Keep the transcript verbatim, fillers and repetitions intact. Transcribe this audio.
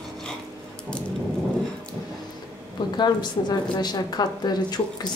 Bakar mısınız arkadaşlar, katları çok güzel.